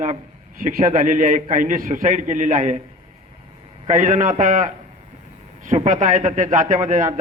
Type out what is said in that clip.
शिक्षा झालेली आहे, काहींनी सुसाईड केलेलं आहे, काही जण आता सुपात आहे तर ते जात्यामध्ये.